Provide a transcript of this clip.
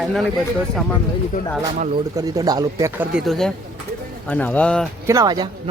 Finally બધો સામાન લઈ લીધો, ડાલામાં લોડ કરી દીધો, ડાલું પેક કરી દીધું છે. અને હવે કેટલા વાગ્યા?